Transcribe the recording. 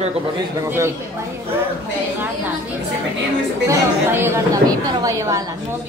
Con permiso, tengo sed. Va a llegar David, pero va a llevar a la novia.